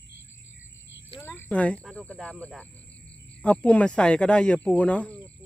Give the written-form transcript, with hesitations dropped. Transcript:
นู่นนะ ไหน มาดูกระดามหมดอ่ะ เอาปูมาใส่ก็ได้เหยื่อปูเนาะ อย่าป